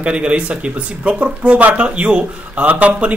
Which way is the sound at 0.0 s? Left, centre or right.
Right.